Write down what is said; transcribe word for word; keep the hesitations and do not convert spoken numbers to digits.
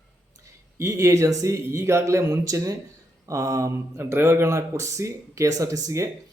ಈ ಏಜೆನ್ಸಿ ಈಗಾಗಲೇ ಮುಂಚೆನೇ ಡ್ರೈವರ್ಗಳನ್ನ ಕೊಡಿಸಿ K S R T ಸಿಗೆ.